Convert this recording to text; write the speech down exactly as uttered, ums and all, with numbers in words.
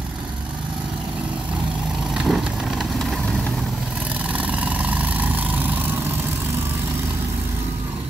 (no speech)